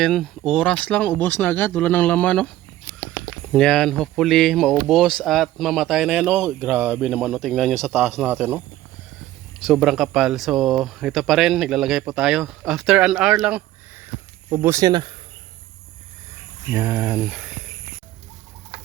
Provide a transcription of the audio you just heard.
Oras lang, ubos na agad. Wala nang laman, no? Yan, hopefully maubos at mamatay na yan, oh. Grabe naman, oh. Tingnan nyo sa taas natin, oh. Sobrang kapal. So, ito pa rin, naglalagay po tayo. After an hour lang, ubos niya na. Yan.